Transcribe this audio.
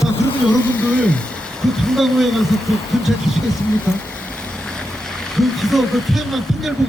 자, 그러면 여러분들 그 강당호에 가서 그 근처에 가시겠습니까? 그 가서 그 태양만 판결 보고.